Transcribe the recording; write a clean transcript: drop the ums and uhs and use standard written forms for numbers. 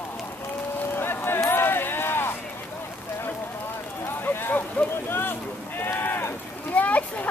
Yes.